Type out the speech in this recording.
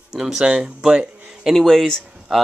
You know what I'm saying? But anyways,